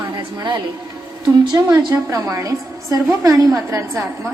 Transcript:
महाराज म्हणाले, तुमच्या माझ्याप्रमाणेच सर्व प्राणीमात्रांचा आत्मा.